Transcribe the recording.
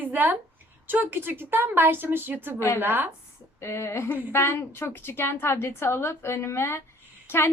Gizem çok küçüklükten başlamış YouTuber'la. Evet. Ben çok küçükken tableti alıp önüme kendi